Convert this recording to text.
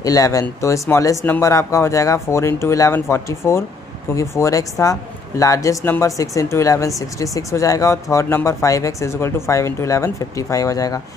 11। तो smallest number आपका हो जाएगा 4 इंटू 11 44, क्योंकि 4x था। Largest number 6 into 11 66 हो जाएगा और third number 5x is equal to 5 into 11 55 हो जाएगा।